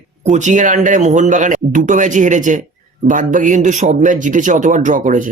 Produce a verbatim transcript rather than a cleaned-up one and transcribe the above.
কোচিংয়ের আন্ডারে মোহনবাগান দুটো ম্যাচই হেরেছে, বাদবাকি কিন্তু সব ম্যাচ জিতেছে অথবা ড্র করেছে।